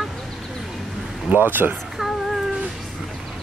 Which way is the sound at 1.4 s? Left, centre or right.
Right.